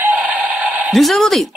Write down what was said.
Dice Boudi.